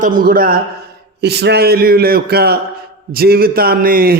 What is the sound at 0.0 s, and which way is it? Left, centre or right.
A man's voice, right.